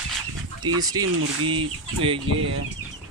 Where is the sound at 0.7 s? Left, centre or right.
Centre.